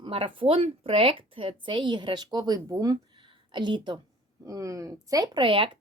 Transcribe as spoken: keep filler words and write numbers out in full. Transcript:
Марафон, проект — це іграшковий бум літо. Цей проект.